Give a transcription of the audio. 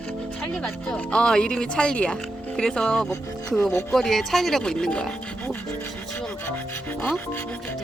찰리 맞죠? 어, 이름이 찰리야. 그래서 그 목걸이에 찰리라고 있는 거야. 시원하다. 어?